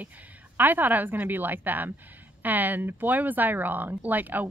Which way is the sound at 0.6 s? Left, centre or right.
Right.